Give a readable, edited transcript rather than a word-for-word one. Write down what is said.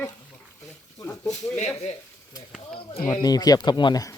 งวดนี้เพียบครับงวดนี้